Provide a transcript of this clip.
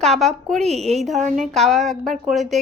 কাবাব করি, এই ধরনের কাবাব একবার করে।